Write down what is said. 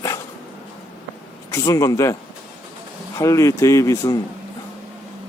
주운 건데 할리 데이비슨.